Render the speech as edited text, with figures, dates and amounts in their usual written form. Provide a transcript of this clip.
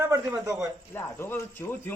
ના પડતી મને તો કોઈ. એટલે આઢો બધું ચેવું થયું?